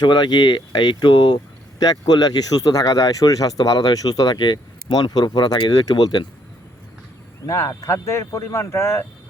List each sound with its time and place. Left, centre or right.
0.0 s speech: left
1.8 s speech: left
7.4 s speech: left
7.7 s speech: left